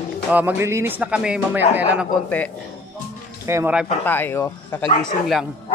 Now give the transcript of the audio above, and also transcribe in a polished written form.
Oh, maglilinis na kami mamaya-maya lang ng konti. Kaya marami pang tae, oh. Kakagising lang.